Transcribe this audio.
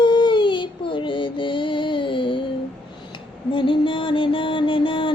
இப்பொழுது. நன.